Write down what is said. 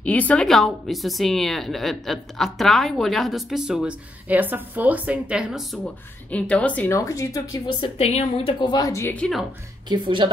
E isso é legal, isso assim, atrai o olhar das pessoas, é essa força interna sua. Então, assim, não acredito que você tenha muita covardia aqui, não. Que fuja.